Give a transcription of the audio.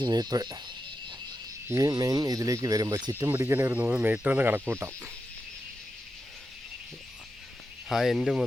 Metre ഈ main ഇതിലേക്ക് വരുമ്പോൾ ചുറ്റും പിടിക്കണ ഒരു 100 മീറ്റർ എന്ന് കണക്കൂട്ടാം. ആ എൻഡ്.